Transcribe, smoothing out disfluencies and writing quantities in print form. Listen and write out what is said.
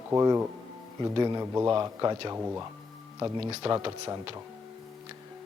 Такою людиною була Катя Гула, адміністратор центру.